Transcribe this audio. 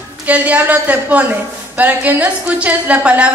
Que el diablo te pone para que no escuches la palabra.